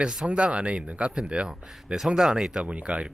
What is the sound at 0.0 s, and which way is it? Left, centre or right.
Speech, centre.